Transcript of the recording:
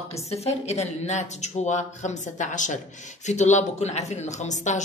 الصفر، إذا الناتج هو 15. في طلاب بكونوا عارفين إنه 15.